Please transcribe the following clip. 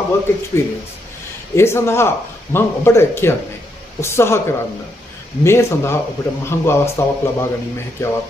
Work experience. ඒ සඳහා මම ඔබට කියන්නේ උත්සාහ කරන්න. මේ සඳහා ඔබට මහඟු අවස්ථාවක් ලබා ගැනීමේ හැකියාවක්.